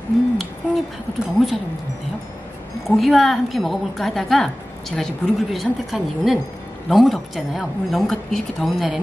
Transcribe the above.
콩잎하고도 너무 잘 어울리는데요. 고기와 함께 먹어볼까 하다가 제가 지금 보리굴비를 선택한 이유는 너무 덥잖아요. 오늘 너무 이렇게 더운 날에는.